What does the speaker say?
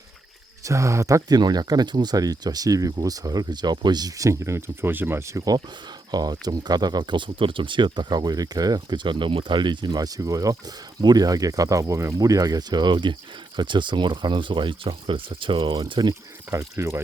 자, 닭띠는 약간의 중살이 있죠. 시비 구설, 그죠? 보이스피싱 이런 거 좀 조심하시고, 좀 가다가 고속도로 좀 쉬었다 가고 이렇게, 그죠? 너무 달리지 마시고요. 무리하게 가다 보면 무리하게 저기 저성으로 가는 수가 있죠. 그래서 천천히 갈 필요가.